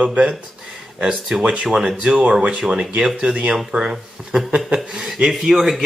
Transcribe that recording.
Bit as to what you want to do or what you want to give to the Emperor. If you are